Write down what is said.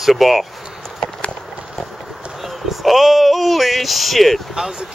The ball. Holy shit.